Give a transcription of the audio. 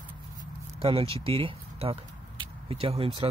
К04. Так, витягуємо сразу.